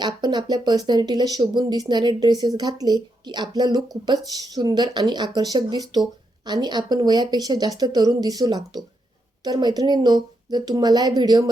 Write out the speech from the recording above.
आपण आपल्या पर्सनॅलिटीला शोभून दिसणारे ड्रेसेस घातले की आपला लुक खूपच सुंदर आणि आकर्षक दिसतो आणि आपण वयापेक्षा जास्त तरुण दिसू लागतो. तर मैत्रिणींनो, जर तुम्हाला या व्हिडिओ.